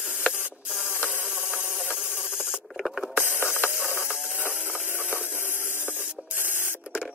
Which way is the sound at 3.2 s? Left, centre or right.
Right.